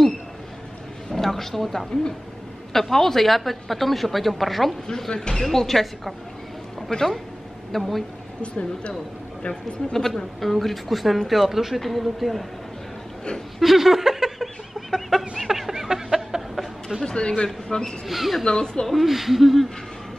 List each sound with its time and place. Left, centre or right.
1.1 s a sound: centre
2.7 s a woman's voice: centre
4.8 s a woman's voice: centre
5.4 s a woman's voice: centre
8.4 s speech: left
9.9 s a woman's voice: centre
13.6 s a sound: centre
17.0 s a woman's voice: centre
18.0 s a woman's voice: centre
18.4 s speech: centre
18.9 s a woman's voice: centre